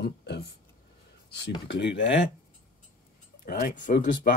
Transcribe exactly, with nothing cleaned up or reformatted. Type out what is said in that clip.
Of super glue there. Right, focus back.